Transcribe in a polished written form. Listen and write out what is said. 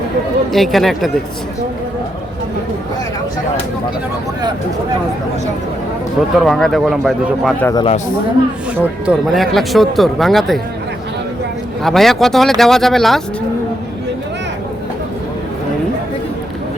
এইখানে একটা দেখছি। 70 ভাঙাতে বললাম ভাই, 205 হাজার লাস্ট। 70 মানে 1,70,000 ভাঙাতে। আর ভাইয়া কত হলে দেওয়া যাবে লাস্ট?